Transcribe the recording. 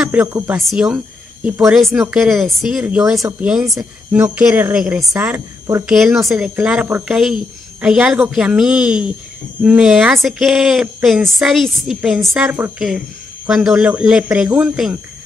Preocupación y por eso no quiere decir, yo eso pienso, no quiere regresar porque él no se declara, porque hay algo que a mí me hace que pensar y pensar, porque cuando le pregunten.